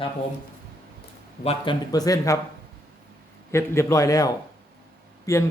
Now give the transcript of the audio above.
ครับผม วัดกันเป็นเปอร์เซ็นต์ครับ เฮ็ดเรียบร้อยแล้ว เปลี่ยน